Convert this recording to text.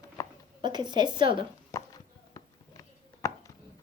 Bakın, sessiz olun.